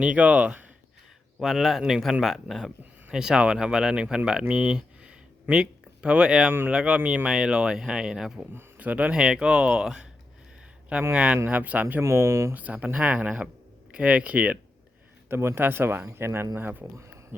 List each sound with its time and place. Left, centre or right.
0.0 s speech: centre
1.4 s speech: centre
4.3 s a sound: centre
6.7 s speech: centre
7.3 s speech: centre
11.1 s speech: centre
12.0 s speech: right
12.5 s speech: right
15.3 s speech: right